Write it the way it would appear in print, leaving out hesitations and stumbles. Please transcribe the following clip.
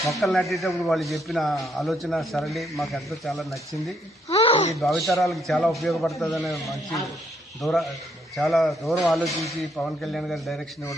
మొక్కలు నాటేటప్పుడు వాళ్ళు చెప్పిన ఆలోచన సరళి మాకు ఎంతో చాలా నచ్చింది. ఇది భావితరాలకు చాలా ఉపయోగపడుతుందనే మంచి చాలా దూరం ఆలోచించి పవన్ కళ్యాణ్ గారి డైరెక్షన్ ఇవ్వడం.